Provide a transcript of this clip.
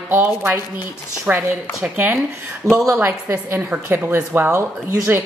All white meat shredded chicken. Lola likes this in her kibble as well. Usually it